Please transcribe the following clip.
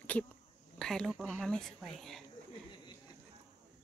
คลิปถ่ายรูปออกมาไม่สวย